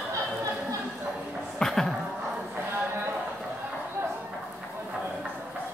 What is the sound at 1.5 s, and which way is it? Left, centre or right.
Music, centre.